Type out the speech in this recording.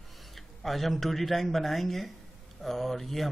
आज हम 2D drawing बनाएंगे और ये।